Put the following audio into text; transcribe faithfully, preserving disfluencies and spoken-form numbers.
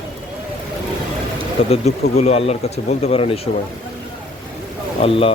তাদের দুঃখগুলো আল্লাহর কাছে বলতে পারেন এই সময়। আল্লাহ।